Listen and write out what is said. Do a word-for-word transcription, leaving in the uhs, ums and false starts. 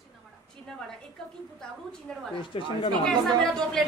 चीनावाड़ा एक कप की पुतावड़ू चीनड़वाड़ा। स्टेशन का नाम। ऐसा मेरा दो प्लेट।